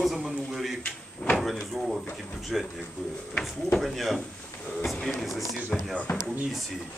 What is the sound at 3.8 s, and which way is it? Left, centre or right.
Speech, centre.